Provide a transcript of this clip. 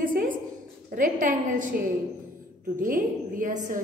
This is rectangle shape. Today we are